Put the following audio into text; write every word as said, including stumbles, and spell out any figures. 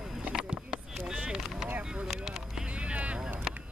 Și se închis, de acolo.